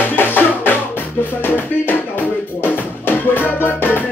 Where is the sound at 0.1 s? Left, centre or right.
Left.